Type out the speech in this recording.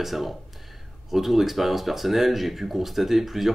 Récemment. Retour d'expérience personnelle, j'ai pu constater plusieurs